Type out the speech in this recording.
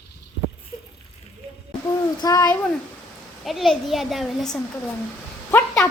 પૂરું થવા આવ્યું ને એટલે જ યાદ આવે લેસન કરવાનું. ફટા.